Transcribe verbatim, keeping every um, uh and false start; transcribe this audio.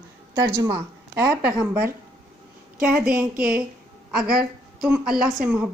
तर्जुमा: ए पैगंबर, कह दें कि अगर तुम अल्लाह से मोहब्बत।